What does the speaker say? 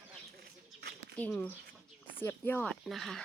กิ่งเสียบยอดนะคะ